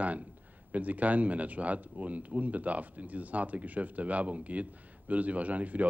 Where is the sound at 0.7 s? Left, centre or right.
Right.